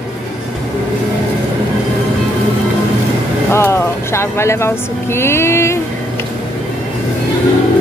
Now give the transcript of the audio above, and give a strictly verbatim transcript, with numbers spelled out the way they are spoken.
Ó, o Chaves vai levar um suquinho.